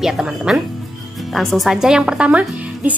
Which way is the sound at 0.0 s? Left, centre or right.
Centre.